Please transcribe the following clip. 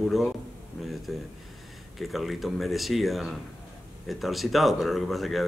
Seguro que Carlitos merecía estar citado, pero lo que pasa es que a